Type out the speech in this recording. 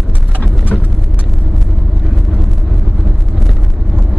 (no speech)